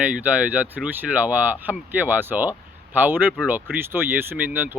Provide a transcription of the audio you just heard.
유다 여자 드루실라와 함께 와서 바울을 불러 그리스도 예수 믿는